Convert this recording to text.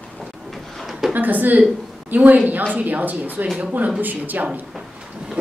那可是因为你要去了解，所以你又不能不学教理。